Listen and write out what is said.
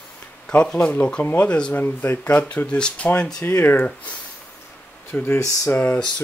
Couple of locomotives, when they got to this point here, to this